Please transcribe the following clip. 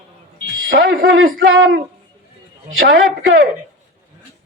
সাইফুল ইসলাম সাহেবকে।